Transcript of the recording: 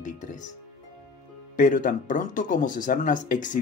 Pero tan pronto como cesaron las exhibiciones,